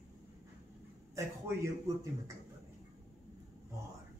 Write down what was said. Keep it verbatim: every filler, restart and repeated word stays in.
Ek gooi jou ook nie met klippe nie. Maar